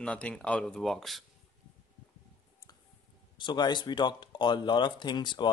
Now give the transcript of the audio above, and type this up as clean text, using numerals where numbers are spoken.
Nothing out of the box. So guys, we talked a lot of things about.